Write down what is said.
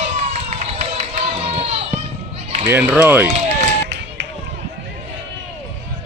Bien, Roy.